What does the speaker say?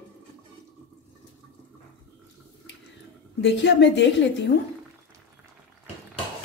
देखिए अब मैं देख लेती हूँ।